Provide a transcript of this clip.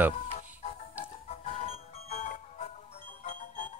Up.